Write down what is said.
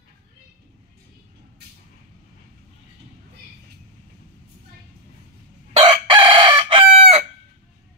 (no speech)